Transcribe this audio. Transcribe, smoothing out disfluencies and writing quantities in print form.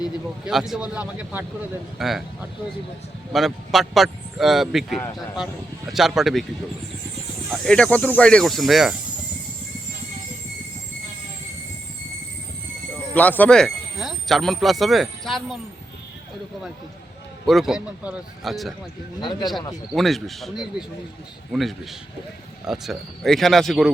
দিয়ে দিব। কেউ যদি বলে আমাকে পাট করে দেন, পাট করে দিব। মানে পাট পাট বিক্রি? চার পাট। চার পাটে বিক্রি করবেন। এটা কতটুকু আইডিয়া করছেন ভাইয়া? প্লাস হবে? হ্যাঁ। 4 মণ প্লাস হবে? 4 মণ ওরকম আর কি। ওরকম। 4 মণ পার। আচ্ছা। এরকম আর কি। 19-20 আর কি। 19-20। 19-20, 19-20। 19-20। আচ্ছা, এখানে আছে গরু।